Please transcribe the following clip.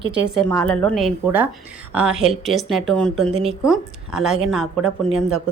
చేసే మాలలో నేను కూడా హెల్ప్ చేసినట్టు ఉంటుంది నీకు, అలాగే నాకు కూడా పుణ్యం దక్కుతుంది.